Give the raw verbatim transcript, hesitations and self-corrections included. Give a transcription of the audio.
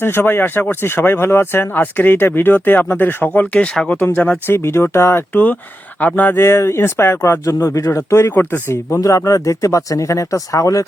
সবাই আশা করছি সবাই ভালো আছেন। আজকের এইটা ভিডিওতে আপনাদের সকলকে স্বাগতম জানাচ্ছি। ভিডিওটা একটু আপনাদের ইন্সপায়ার করার জন্য ভিডিওটা তৈরি করতেছি। বন্ধুরা, আপনারা দেখতে পাচ্ছেন এখানে একটা ছাগলের।